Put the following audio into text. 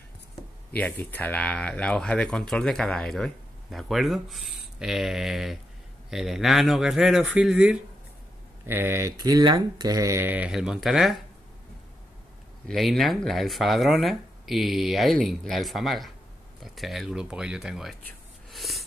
Y aquí está la hoja de control de cada héroe, ¿de acuerdo? El enano guerrero Fildir, Kinlan, que es el montaraz, Leinan, la elfa ladrona, y Aileen, la elfa maga. Este es el grupo que yo tengo hecho.